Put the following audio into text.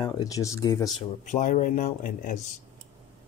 Now it just gave us a reply right now, and as